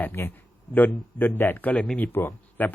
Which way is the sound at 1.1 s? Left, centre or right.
Left.